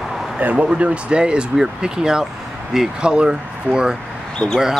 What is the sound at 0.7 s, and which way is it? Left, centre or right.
Speech, right.